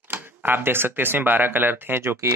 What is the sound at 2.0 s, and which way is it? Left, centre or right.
Speech, right.